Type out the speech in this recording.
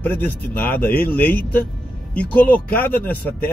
Predestinada, eleita e colocada nessa terra.